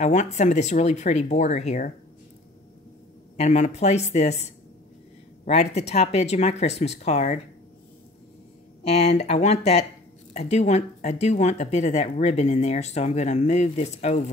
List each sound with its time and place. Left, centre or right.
0.0 s speech: left
3.3 s speech: left
8.8 s speech: left